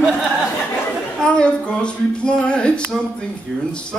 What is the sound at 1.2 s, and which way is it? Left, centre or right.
A man's voice, centre.